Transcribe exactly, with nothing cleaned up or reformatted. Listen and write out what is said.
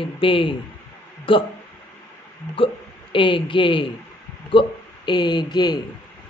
B G G E G G E G.